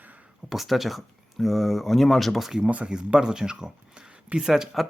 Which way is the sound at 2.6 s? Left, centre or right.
Right.